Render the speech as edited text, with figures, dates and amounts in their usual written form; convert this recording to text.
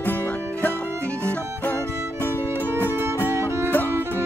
My coffee's suppressed. My coffee.